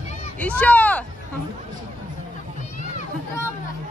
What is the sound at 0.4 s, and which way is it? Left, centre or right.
Speech, centre.